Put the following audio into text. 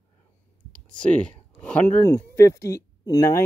Let's see, 159.